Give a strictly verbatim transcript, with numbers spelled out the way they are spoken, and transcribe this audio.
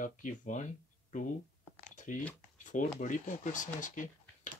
आपकी one two three four बड़ी pockets हैं इसकी।